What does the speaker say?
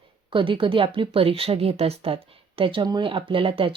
कधी कधी आपली परीक्षा घेत असतात. त्याच्यामुळे आपल्याला त्याच्या.